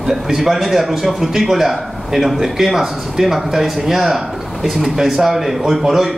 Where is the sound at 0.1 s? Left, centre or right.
Centre.